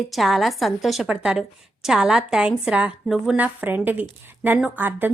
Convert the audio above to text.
చాలా సంతోషపడతాడు. చాలా thanks రా, నువ్వు నా ఫ్రెండ్వి, నన్ను అర్థం.